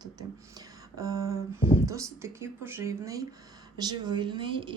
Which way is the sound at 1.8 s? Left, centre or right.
Centre.